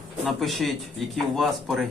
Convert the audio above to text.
Напишіть, які у вас по